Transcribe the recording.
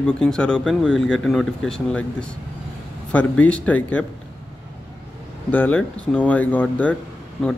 Bookings are open, we will get a notification like this. For Beast I kept the alert, so now I got that.